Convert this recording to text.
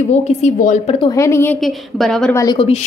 वो किसी वॉल पर तो है नहीं है कि बराबर वाले को भी।